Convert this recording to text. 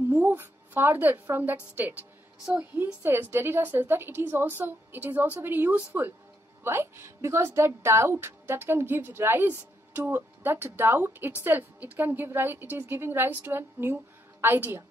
Move farther from that state. So he says, Derrida says that it is also very useful. Why? Because that doubt that can give rise to, that doubt itself, it can give rise, it is giving rise to a new idea.